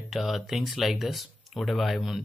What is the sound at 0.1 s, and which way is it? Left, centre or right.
Speech, centre.